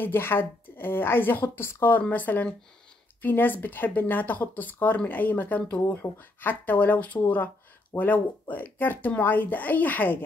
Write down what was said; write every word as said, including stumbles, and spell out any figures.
يهدي حد، عايز ياخد تذكار مثلا. في ناس بتحب انها تاخد تذكار من اي مكان تروحه، حتى ولو صورة، ولو كارت معايدة، اي حاجة.